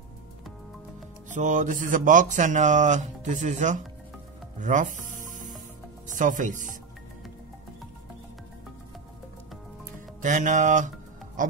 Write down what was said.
So this is a box and this is a rough surface. Then